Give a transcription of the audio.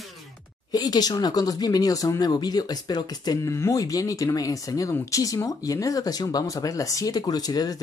Hey, que son Anacondos, bienvenidos a un nuevo vídeo, espero que estén muy bien y que no me hayan extrañado muchísimo. Y en esta ocasión vamos a ver las 7 curiosidades.